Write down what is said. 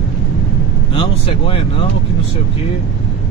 Não, cegonha não, que não sei o que.